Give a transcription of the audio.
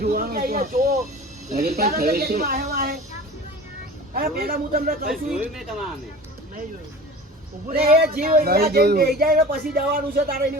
કે અહીંયા જો. અરે પણ થયું શું? વાહે વાહે. અરે પેલા હું તમને કહું છું. જોયું મેં તમારા. અરે એ જીવ અહીંયા જઈને બેહી જાય ને પછી જવાનું છે તારે એની.